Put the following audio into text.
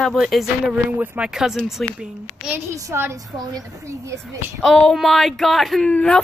Tablet is in the room with my cousin sleeping. And he shot his phone in the previous video. Oh my god, no.